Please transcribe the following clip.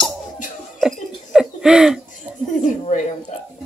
Right on top.